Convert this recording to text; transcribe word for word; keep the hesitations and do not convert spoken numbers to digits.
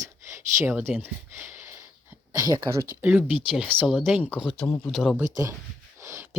Ще один, як кажуть, любитель солоденького, тому буду робити.